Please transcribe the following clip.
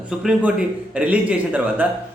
Supreme court release చేసిన తర్వాత.